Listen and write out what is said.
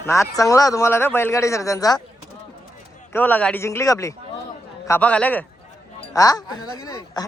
नाच चांगला तुम्हाला ना बैलगाडी सर त्यांचा. केवला गाडी जिंकली का आपली? खापा घाल्या का? हा.